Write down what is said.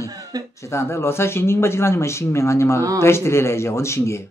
བྱེད་སྟངས་ད་ལོ་གསར་གཞས་རྙིང་པ་གཅིག་རང་ཅིག་མ་ཤེས་མེད། ང་ཉི་མ་བཀྲ་ཤིས་བདེ་ལེགས་ལབ་ཡ་འོ་འདི་ཤེས་ཀྱི།